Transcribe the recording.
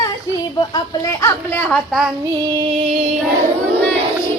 नशीब आपले आपल्या हातांनी.